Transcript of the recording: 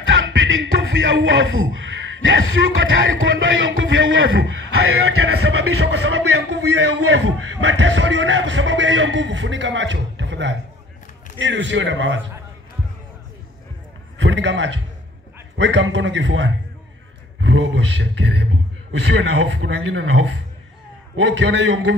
Dhambi ni nguvu ya uovu. Yesu yuko tayari kuondoa hiyo nguvu ya uovu. Hayo yote yanasababishwa kwa sababu ya nguvu hiyo ya uovu, mateso ulionayo kwa sababu ya hiyo nguvu. Funika macho tafadhali, ili usiwe na mawazo. Funika macho, weka mkono kifuani. Robo shekerebo, usiwe na hofu. Kuna wengine na hofu, wewe ukiona hiyo nguvu.